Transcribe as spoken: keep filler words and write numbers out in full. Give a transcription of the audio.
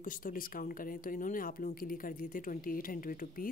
कुछ तो डिस्काउंट करें, तो इन्होंने आप लोगों के लिए कर दिए थे twenty eight hundred rupees.